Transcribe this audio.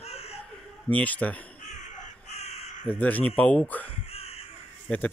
Нечто. Это даже не паук. Это